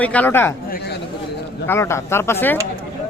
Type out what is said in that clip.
ওই কালোটা, কালোটা তার পাশে।